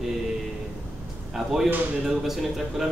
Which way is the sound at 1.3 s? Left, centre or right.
Centre.